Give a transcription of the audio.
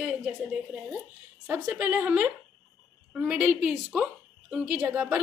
जैसे देख रहे हैं, सबसे पहले हमें मिडिल पीस को उनकी जगह पर।